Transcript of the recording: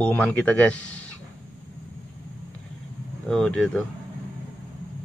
Rumahan kita guys. Oh dia tuh.